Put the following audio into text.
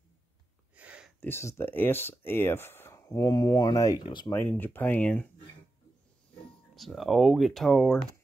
This is the SF118. It was made in Japan. It's an old guitar.